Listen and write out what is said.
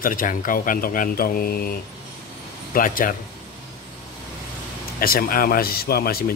Terjangkau kantong-kantong pelajar SMA, mahasiswa masih.